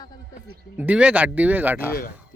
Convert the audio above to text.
दिवे घाट, दिवे घाट हा. दिवे घाट.